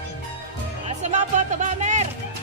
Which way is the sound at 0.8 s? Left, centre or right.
Right.